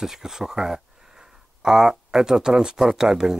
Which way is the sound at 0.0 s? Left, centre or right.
Centre.